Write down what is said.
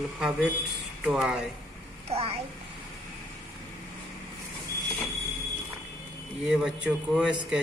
Alphabet toy. ये बच्चों को।